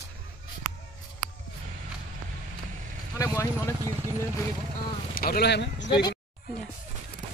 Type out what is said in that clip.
নহ'লে মই আহিম, নহ'লে কি। আৰু আহিম।